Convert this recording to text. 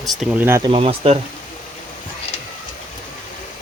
Testing uli natin, mga master.